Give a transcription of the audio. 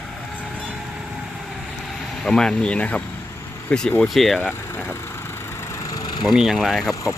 ประมาณนี้นะครับ คือสิโอเคแล้วนะครับ บ่มีอย่างไรครับขอบ